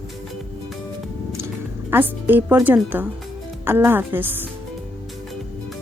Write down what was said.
আজ এই পর্যন্ত। আল্লাহ হাফেজ।